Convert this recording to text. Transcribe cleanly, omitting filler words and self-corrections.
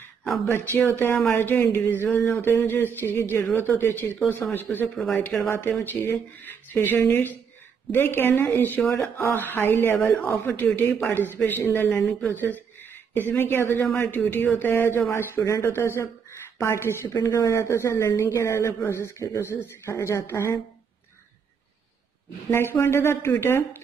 अब बच्चे होते हैं हमारे जो इंडिविजुअल होते हैं, जो इस चीज़ की जरूरत होती है उस चीज़ को समझ कर उसे प्रोवाइड करवाते हैं वो चीज़ें। Special needs. They can ensure a high level of tutee participation in the learning process. इसमें क्या होता है, जो हमारा ट्यूटी होता है, जो हमारा स्टूडेंट होता है, उसे पार्टिसिपेट करवाया जाता है, उसे लर्निंग के अलग अलग प्रोसेस करके उसे सिखाया जाता है। नेक्स्ट पॉइंट है the tutor.